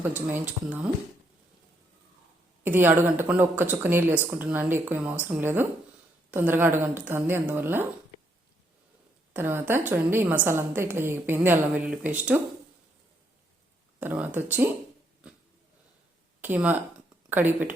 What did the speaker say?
కొంచెం వేయించుకుందాము. ఇది అడుగంటకుండా ఒక్క చుక్క నీళ్ళు వేసుకుంటున్నాను అండి, ఎక్కువ ఏం అవసరం లేదు, తొందరగా అడుగంటుతుంది అందువల్ల. తర్వాత చూడండి, ఈ మసాలా అంతా ఇట్లా వేగిపోయింది, అల్లం వెల్లుల్లి పేస్టు. తర్వాత వచ్చి కీమా కడిగి పెట్టు.